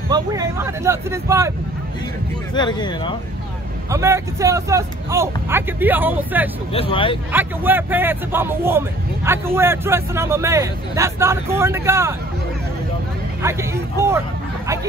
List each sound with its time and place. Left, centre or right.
0.1 s speech: centre
2.5 s speech: centre
3.9 s speech: centre
6.7 s speech: centre
7.3 s speech: centre
13.4 s speech: centre